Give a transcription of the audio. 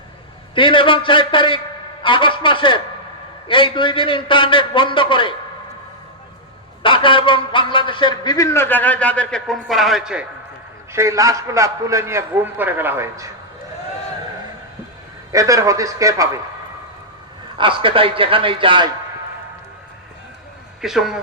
3 এবং 4 তারিখ আগস্ট মাসের এই 2 দিন ইন্টারনেট বন্ধ করে ঢাকা এবং বাংলাদেশের বিভিন্ন জায়গায় যাদেরকে খুন করা হয়েছে সেই লাশগুলা তুলে নিয়ে গুম করে ফেলা হয়েছে। এদের হদিস কে পাবে? আজকে তাই যেখানেই যাই কিছু।